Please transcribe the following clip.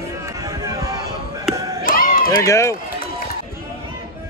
There you go.